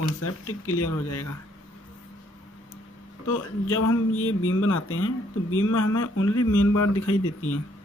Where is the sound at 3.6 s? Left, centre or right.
Left.